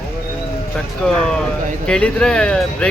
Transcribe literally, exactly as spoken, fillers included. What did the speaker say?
Truck ಕೇಳಿದರೆ break.